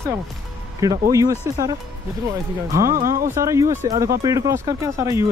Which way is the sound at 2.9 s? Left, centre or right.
Right.